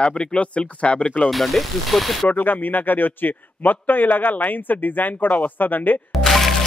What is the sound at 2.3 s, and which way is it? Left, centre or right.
A man's voice, left.